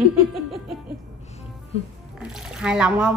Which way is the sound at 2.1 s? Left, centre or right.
Centre.